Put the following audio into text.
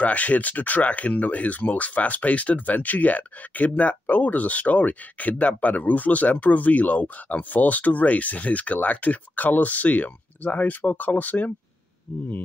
Crash hits the track in his most fast-paced adventure yet. Kidnapped, oh, there's a story. Kidnapped by the ruthless Emperor Velo and forced to race in his galactic Coliseum. Is that how you spell Coliseum?